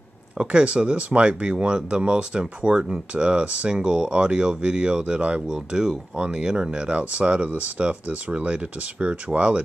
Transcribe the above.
Okay, so this might be one of the most important single audio video that I will do on the internet outside of the stuff that's related to spirituality.